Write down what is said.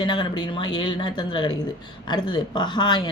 என்ன கண்டுபிடிக்கணுமா? 7னா எத்தனை கிடைக்குது. அடுத்தது பஹா.